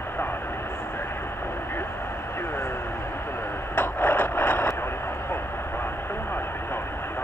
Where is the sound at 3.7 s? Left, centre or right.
Left.